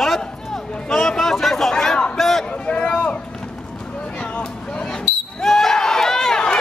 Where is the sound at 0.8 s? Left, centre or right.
Centre.